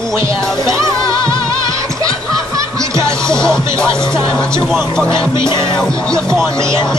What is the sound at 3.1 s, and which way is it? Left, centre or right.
Music, centre.